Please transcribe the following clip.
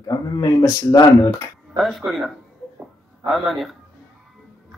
ምንም ይመስላን በቃ። ሽኮሪና ኣማን ኢኻ።